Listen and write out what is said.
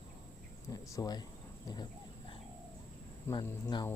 สวยนะครับ มันเงา